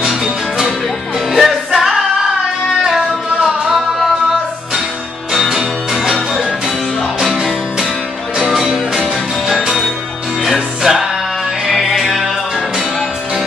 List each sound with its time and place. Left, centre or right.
0.0 s music: centre
1.9 s singing: centre
5.3 s music: centre
8.9 s music: centre